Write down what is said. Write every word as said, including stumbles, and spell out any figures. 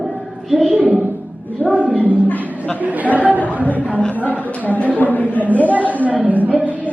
Że żyje i że on nie żyje. Tata mi korytarza, tata, że nie zabierasz na ryby.